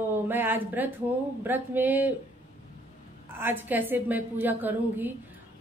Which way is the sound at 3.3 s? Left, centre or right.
Centre.